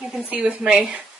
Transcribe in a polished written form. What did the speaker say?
You can see with my